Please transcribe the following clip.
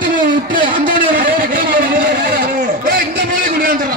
இந்த மூலை கொண்டு.